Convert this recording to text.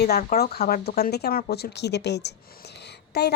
দাঁড় করাও খাবার দোকান দেখে আমার প্রচুর খিদে পেয়েছে, তাই।